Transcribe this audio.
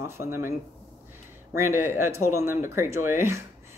Off on them and told on them to Cratejoy.